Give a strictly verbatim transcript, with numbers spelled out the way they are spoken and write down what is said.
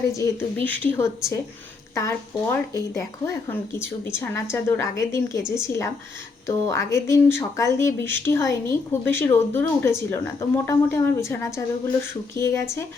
যেহেতু বৃষ্টি হচ্ছে। তারপর এই দেখো এখন কিছু বিছানার চাদর আগের দিন কেচেছিলাম, তো আগের দিন সকাল দিয়ে বৃষ্টি হয়নি, খুব বেশি রোদ্দুরও উঠেছিল না, তো মোটামুটি আমার বিছানার চাদরগুলো শুকিয়ে গেছে।